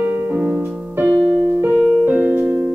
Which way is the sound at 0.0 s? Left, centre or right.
Right.